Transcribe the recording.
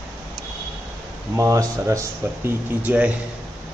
माँ सरस्वती की जय।